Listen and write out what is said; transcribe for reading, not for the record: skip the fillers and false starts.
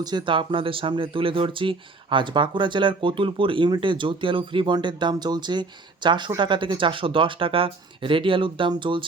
তা আপনাদের সামনে তুলে ধরছি। আজ বাঁকুড়া জেলার কোতুলপুর ইউনিটে জ্যোতি আলু ফ্রি বন্ডের দাম চলছে 400 টাকা থেকে 410 টাকা। রেডি আলুর দাম চলছে।